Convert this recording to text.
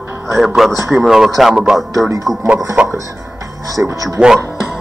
I hear brothers screaming all the time about dirty gook motherfuckers. Say what you want.